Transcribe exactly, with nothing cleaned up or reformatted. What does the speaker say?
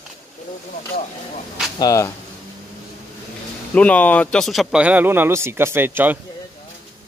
Ờ lúc nó cho số sắp lại hay là lúc nào lúc xì cà phê chơi.